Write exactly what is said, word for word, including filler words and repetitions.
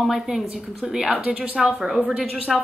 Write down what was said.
All my things, you completely outdid yourself or overdid yourself.